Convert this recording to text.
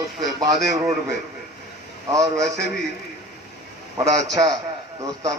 उस पे महादेव रोड पे, और वैसे भी बड़ा अच्छा दोस्ताना।